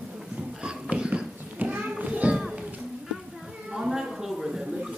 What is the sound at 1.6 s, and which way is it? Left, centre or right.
Children playing, right.